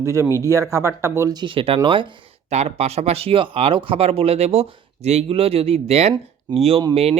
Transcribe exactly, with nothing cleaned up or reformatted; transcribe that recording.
যে মিডিয়ার খাবারটা বলছি সেটা নয়, তার পাশাপাশিও আরও খাবার বলে দেব যেইগুলো যদি দেন নিয়ম মেনে।